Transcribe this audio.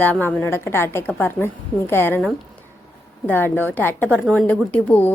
മാമനോടൊക്കെ ടാറ്റയൊക്കെ പറഞ്ഞ് ഇനി കയറണം. ഇതാണ്ടോ ടാറ്റ പറഞ്ഞു എന്റെ കുട്ടി പോവും.